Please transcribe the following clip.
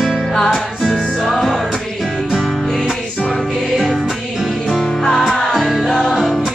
I'm so sorry, please forgive me. I love you.